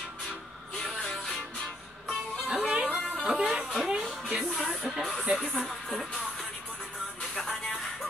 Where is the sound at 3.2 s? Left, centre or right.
Centre.